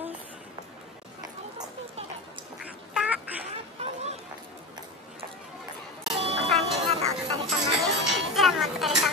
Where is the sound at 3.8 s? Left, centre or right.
Right.